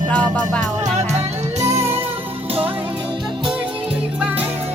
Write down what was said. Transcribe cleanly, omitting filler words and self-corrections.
คลอเบาๆนะคะ